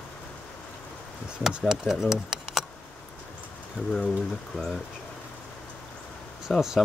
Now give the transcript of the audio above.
This one's got that little cover over the clutch. Saw some.